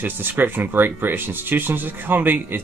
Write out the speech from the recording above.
His description of great British institutions, his comedy is